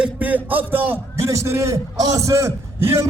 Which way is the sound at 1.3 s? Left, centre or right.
Right.